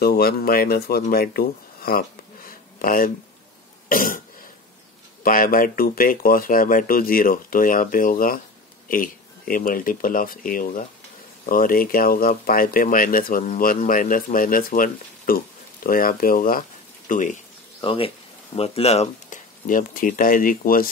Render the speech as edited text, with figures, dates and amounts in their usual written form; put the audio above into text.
तो 1 minus 1 by 2 half, pi by 2 पे cos pi by 2 0, तो यहाँ पे होगा a multiple of a होगा। और ए क्या होगा, पाई पे -1, 1 minus -1 2, तो यहाँ पे होगा 2a। Okay, मतलब जब theta is equals